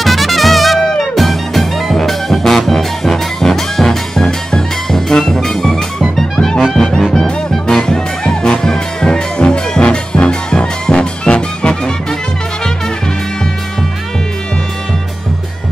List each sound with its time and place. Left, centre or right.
0.0 s music: centre